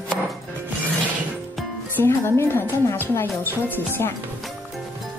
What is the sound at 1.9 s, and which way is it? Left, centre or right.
Speech, left.